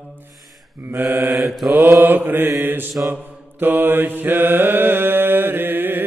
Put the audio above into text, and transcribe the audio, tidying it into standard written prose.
Με το χρυσό το χέρι.